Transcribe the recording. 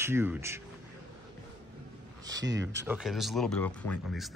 Huge. Huge. Okay, there's a little bit of a point on these.